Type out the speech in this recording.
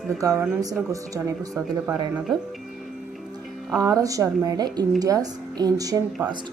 ഇത് ഗവേണൻസിനെ കുറിച്ചിട്ടാണ് ഈ പുസ്തകത്തിൽ പറയുന്നത്. RS ശർമ്മയുടെ India's ancient past.